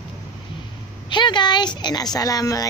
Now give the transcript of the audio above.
Hello guys and assalamualaikum.